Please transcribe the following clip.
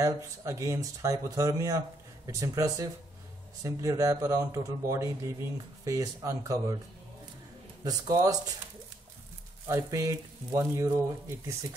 Helps against hypothermia. It's impressive. Simply wrap around total body, leaving face uncovered. This cost, I paid €1.86.